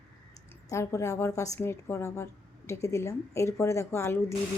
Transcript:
তারপরে আবার 5 মিনিট পর আবার ঢেকে দিলাম। এরপরে দেখো আলু দিয়ে।